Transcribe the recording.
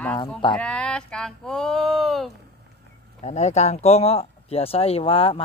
Mantap. Guys, kangkung. Enake kangkung kok, biasa iwak.